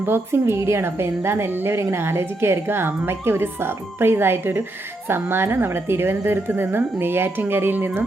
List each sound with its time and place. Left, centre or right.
0.0 s a woman's voice: right